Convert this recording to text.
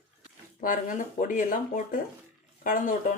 பாருங்கள், இந்த பொடியெல்லாம் போட்டு கலந்து விட்டோம்.